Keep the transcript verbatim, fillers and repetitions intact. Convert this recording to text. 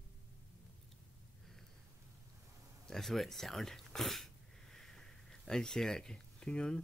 That's what it sounded. I say like,